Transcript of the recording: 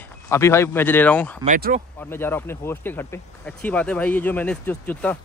अभी भाई मैं ले रहा हूँ मेट्रो और मैं जा रहा हूँ अपने होस्ट के घर पे। अच्छी बात है भाई, ये जो मैंने जो जूता।